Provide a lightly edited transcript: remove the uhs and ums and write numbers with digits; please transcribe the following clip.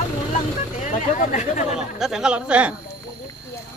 Đã chẳng có lắm xe.